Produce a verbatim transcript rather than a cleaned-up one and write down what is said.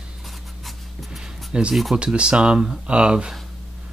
is equal to the sum of